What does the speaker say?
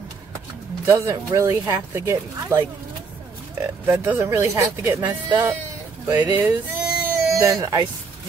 Doesn't really have to get, like, that doesn't really have to get messed up, but it is. Then I,